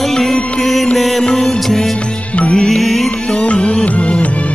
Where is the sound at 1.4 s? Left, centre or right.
Centre.